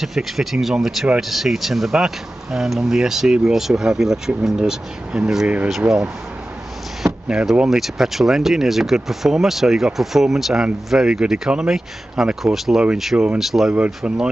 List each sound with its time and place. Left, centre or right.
0.0 s speech: centre
7.5 s speech: centre
14.0 s speech: centre